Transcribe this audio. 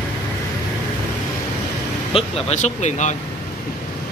Bứt là phải xúc liền thôi.